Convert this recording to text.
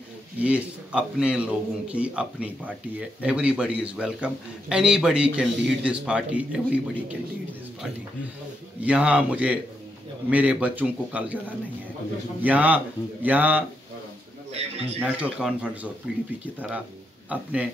ये अपने लोगों की अपनी पार्टी है। Everybody is welcome, anybody can lead this party, everybody can lead this party. यहाँ मुझे मेरे बच्चों को कल जगह नहीं है। यहाँ नेशनल कॉन्फ्रेंस और पीडीपी की तरह अपने।